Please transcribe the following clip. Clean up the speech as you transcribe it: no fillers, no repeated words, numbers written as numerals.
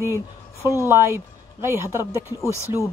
في ال live غيهضر بداك الأسلوب.